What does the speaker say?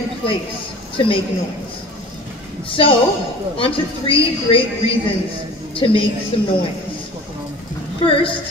Place to make noise. So, on to three great reasons to make some noise. First,